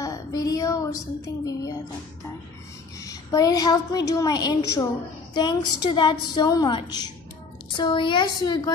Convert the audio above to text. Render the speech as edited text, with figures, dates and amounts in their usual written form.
Video or something, video at that time. But it helped me do my intro. Thanks to that so much. So yes, we're going.